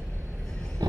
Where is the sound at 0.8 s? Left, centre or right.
Right.